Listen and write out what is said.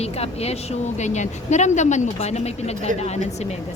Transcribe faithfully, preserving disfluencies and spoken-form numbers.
Makeup issue, ganyan. Naramdaman mo ba na may pinagdadaanan si Mega?